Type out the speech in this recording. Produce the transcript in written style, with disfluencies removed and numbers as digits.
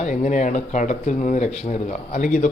എങ്ങനെയാണ് കടത്തിൽ നിന്ന് രക്ഷ നേടുക, അല്ലെങ്കിൽ.